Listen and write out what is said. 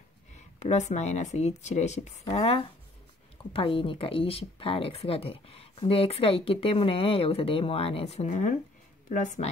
플러스 마이너스 2, 7에 14 곱하기 2니까 28x가 돼. 근데 x가 있기 때문에 여기서 네모 안의 수는 플러스.